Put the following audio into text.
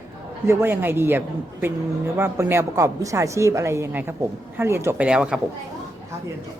เรียกว่ายังไงดีอ่ะเป็นว่าเป็นแนวประกอบวิชาชีพอะไรยังไงครับผม ถ้าเรียนจบไปแล้วอะครับผม ถ้าเรียนจบ